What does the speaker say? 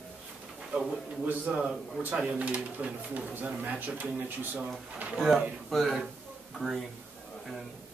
Was Tidy, I know you didn't play in the fourth. Was that a matchup thing that you saw? Yeah, but Green and.